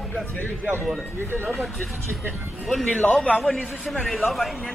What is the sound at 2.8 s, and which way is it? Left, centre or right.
Speech, left.